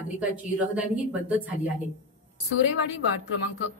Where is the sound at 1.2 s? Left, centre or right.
Centre.